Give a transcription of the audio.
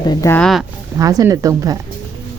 ဒါက53ဖက်။